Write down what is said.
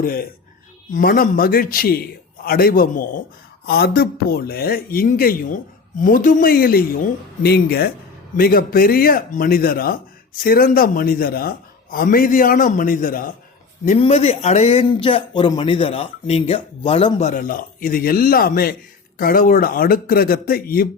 ஒரு மன மகிழ்ச்சி அடைவோமோ அது போல இங்கேயும் முதுமையிலையும் நீங்கள் மிக பெரிய மனிதரா, சிறந்த மனிதரா, அமைதியான மனிதரா, நிம்மதி அடைஞ்ச ஒரு மனிதரா நீங்கள் வலம் வரலாம். இது எல்லாமே கடவுளோட அனுக்கிரகத்தை.